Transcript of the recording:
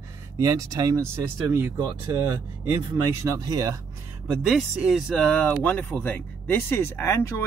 The entertainment system, you've got information up here. But this is a wonderful thing. This is Android.